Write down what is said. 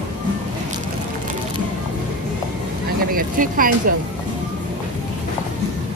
I'm gonna get two kinds of.